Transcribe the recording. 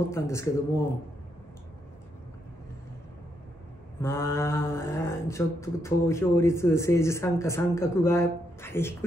ったんですけども、まあちょっと投票率、政治参加、参画がやっぱり低